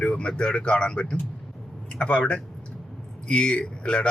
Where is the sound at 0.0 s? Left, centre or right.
Left.